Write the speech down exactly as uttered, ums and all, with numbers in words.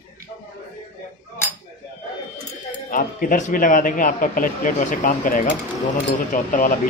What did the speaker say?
आप किधर से भी लगा देंगे आपका क्लच प्लेट वैसे काम करेगा। दोनों दो सौ चौहत्तर वाला बीच।